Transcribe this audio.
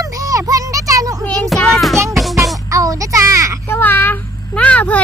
แพ้เพิ่นเด้อจ้า น้องอุ๋มอิ๋มสิเว้าเสียงดังๆ เอาเด้อจ้า แต่ว่านาเพิ่